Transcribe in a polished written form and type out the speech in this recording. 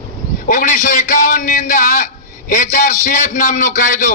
1951ની અંદર HRCF નામનો કાયદો.